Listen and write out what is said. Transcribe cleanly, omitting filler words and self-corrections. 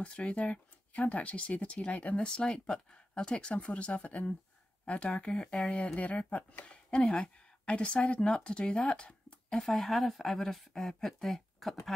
Through there. You can't actually see the Tealight in this light, but I'll take some photos of it in a darker area later. But anyhow, I decided not to do that. If I had, I would have cut the